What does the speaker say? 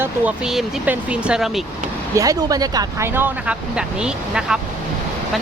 ตัวฟิล์มที่เป็นฟิล์มเซรามิก เดี๋ยวให้ดูบรรยากาศภายนอกนะครับเป็นแบบนี้นะครับ